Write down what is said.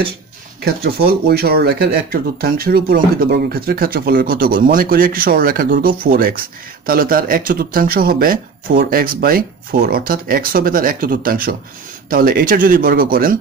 ক্ষেত্রফল ওই সরলরেখার এক চতুর্থাংশের উপর অঙ্কিত বর্গক্ষেত্রের ক্ষেত্রফলের কত গুণ? মনে করি একটি সরলরেখার দৈর্ঘ্য 4x, তাহলে তার এক চতুর্থাংশ হবে 4x/4, অর্থাৎ x হবে তার এক চতুর্থাংশ। তাহলে এটার যদি বর্গ করেন